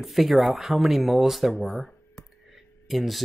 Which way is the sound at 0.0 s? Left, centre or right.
Centre.